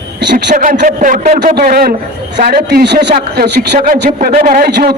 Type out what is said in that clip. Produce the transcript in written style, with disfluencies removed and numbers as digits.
शिक्षकांचं पोर्टलचं धोरण, 350 शिक्षकांची पदं भरायची होती.